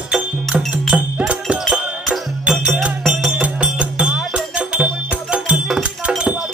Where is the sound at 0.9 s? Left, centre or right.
Centre.